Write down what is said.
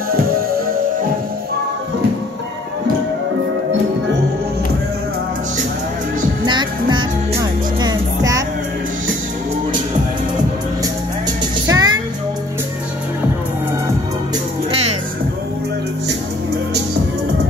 Knock, knock, punch, and step. Turn. And.